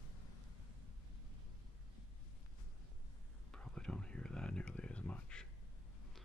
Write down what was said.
Probably don't hear that nearly as much.